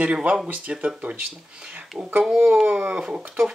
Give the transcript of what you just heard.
В августе это точно. У кого, кто в